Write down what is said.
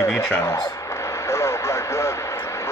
TV channels.